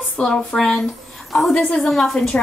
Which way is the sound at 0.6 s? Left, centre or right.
Centre.